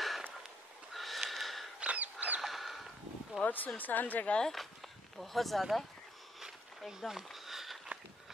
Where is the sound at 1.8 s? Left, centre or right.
Right.